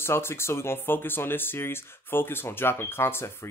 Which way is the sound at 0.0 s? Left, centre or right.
Left.